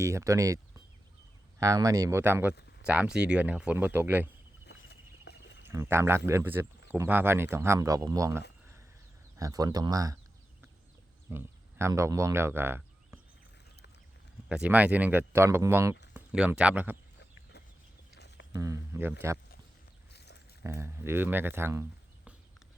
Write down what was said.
ครับตัวนี้ ห่างมานี่บ่ต่ำกว่า3-4 เดือนนะครับฝนบ่ตกเลย ตามหลักเดือนพฤศจิกุมภาพันธ์นี่ต้องห้ามดอกบักม่วงแล้ว ฝนต้องมา นี่ห้ามดอกม่วงแล้วก็ สิมาอีกทีหนึงก็ตอนบักม่วงเริ่มจับแล้วครับ เริ่มจับ หรือแม้กระทั่ง